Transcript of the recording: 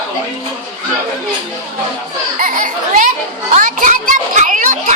왜? 찾아 발로.